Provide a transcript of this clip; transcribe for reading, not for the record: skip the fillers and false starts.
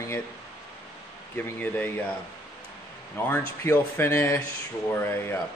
Giving it an orange peel finish or a